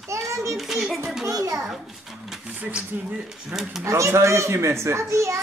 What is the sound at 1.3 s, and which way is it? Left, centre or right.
Speech, right.